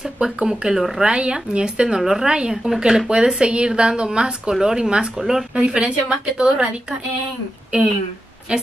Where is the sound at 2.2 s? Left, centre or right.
Right.